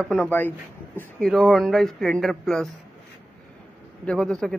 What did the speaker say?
अपना bike Hero Honda Splendor Plus. देखो दोस्तों।